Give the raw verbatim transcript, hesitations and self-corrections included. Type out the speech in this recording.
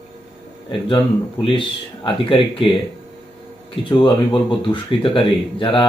একজন পুলিশ আধিকারিককে কিছু, আমি বলবো, দুষ্কৃতকারী যারা।